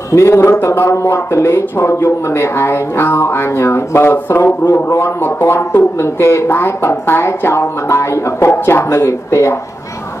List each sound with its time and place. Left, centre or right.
0.1 s speech: left